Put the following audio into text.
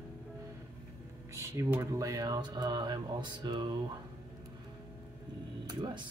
Keyboard layout. I'm also US.